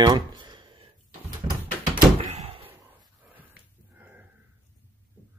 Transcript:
Down.